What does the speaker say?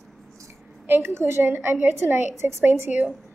In conclusion, I'm here tonight to explain to you